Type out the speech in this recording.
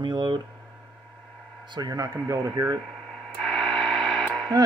Load, so you're not going to be able to hear it.